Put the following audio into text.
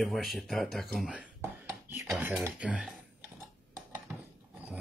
Właśnie taką szpachelkę.